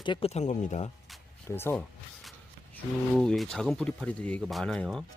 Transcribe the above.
깨끗한 겁니다. 그래서 쭉 여기 작은 뿌리파리들이 이거 많아요.